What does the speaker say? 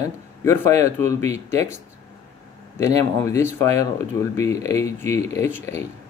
Your file, it will be text. The name of this file, it will be AGHA.